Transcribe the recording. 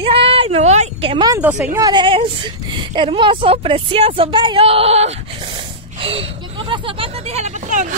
Ay, me voy quemando, señores. Hermoso, precioso, bello. Yo compro zapatos, dije la patrona.